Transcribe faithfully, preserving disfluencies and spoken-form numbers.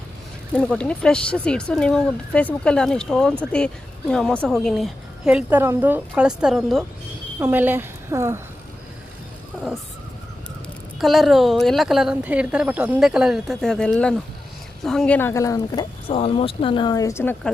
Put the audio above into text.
ನಿಮಗೆ ಕೊಟ್ಟಿನಿ fresh seeds. ನೀವು ಫೇಸ್ಬುಕ್ಕಲ್ಲಿ ನಾನು ಎಷ್ಟೊಂದು ಸತಿ ಆ, ಮೋಸ ಹೋಗೀನಿ. ಹೇಳ್ತಾರೊಂದು, ಕಳಿಸ್ತಾರೊಂದು. ಆಮೇಲೆ ಕಲರು ಎಲ್ಲ ಕಲರ್ ಅಂತ ಹೇಳ್ತಾರೆ, ಬಟ್ ಒಂದೇ ಕಲರ್ ಇರ್ತೈತೆ ಅದೆಲ್ಲನೂ. ಸೊ ಹಾಗೇನಾಗಲ್ಲ ನನ್ನ ಕಡೆ. ಸೊ ಆಲ್ಮೋಸ್ಟ್ ನಾನು ಎಷ್ಟು ಜನಕ್ಕೆ.